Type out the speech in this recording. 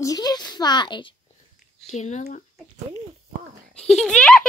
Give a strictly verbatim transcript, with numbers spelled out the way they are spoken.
You just farted. Do you know that? I didn't fart. You did!